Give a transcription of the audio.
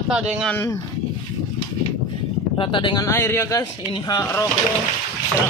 Rata dengan air ya guys. Ini rokok.